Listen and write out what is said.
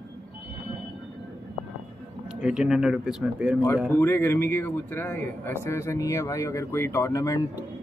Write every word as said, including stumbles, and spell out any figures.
Eighteen hundred rupees में pair मिल जा रहा। और पूरे गर्मी के कबूतर है ये, ऐसे वैसे नहीं है भाई। अगर कोई टूर्नामेंट।